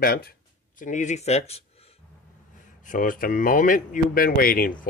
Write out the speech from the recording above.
Bent. It's an easy fix. So it's the moment you've been waiting for.